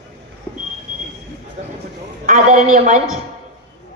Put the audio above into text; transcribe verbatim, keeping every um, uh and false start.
आदरणीय मंच.